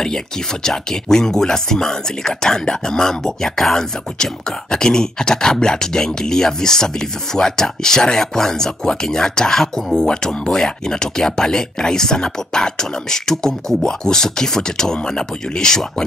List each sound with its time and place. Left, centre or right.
0.7 s speech: centre